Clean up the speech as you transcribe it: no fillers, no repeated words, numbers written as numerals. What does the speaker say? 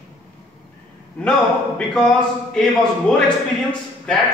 Now, because A was more experienced, that